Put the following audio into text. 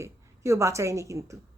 কেউ বাঁচায়নি কিন্তু।